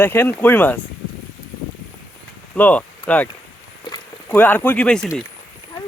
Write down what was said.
দেখেন কই মাছ, ল রাখ। কই আর কই কি পাইছিলি?